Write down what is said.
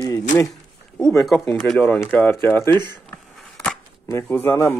Így, mi? Ú, még kapunk egy aranykártyát is. Méghozzá nem.